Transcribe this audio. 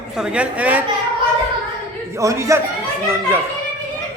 Mustafa gel. Evet. Oynayacağız. Şimdi oynayacağız.